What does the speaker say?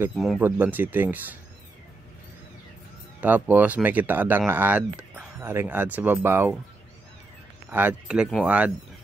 Click mo ang broadband settings. Tapos, makita ka da nga add. Aring add sa babaw. Add, click mo add.